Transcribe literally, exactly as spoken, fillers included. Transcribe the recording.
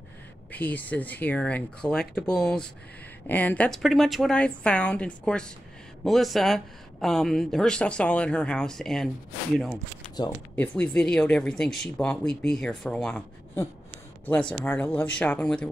pieces here and collectibles. And that's pretty much what I found. And of course, Melissa, um, her stuff's all at her house. And, you know, so if we videoed everything she bought, we'd be here for a while. Bless her heart. I love shopping with her.